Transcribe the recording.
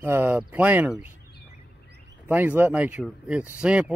Planters, things of that nature. It's simple.